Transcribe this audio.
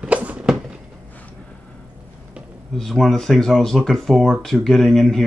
This is one of the things I was looking forward to getting in here.